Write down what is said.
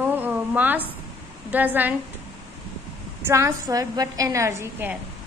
Mass doesn't transfer but energy can.